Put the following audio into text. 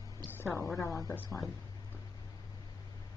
So we don't want this one.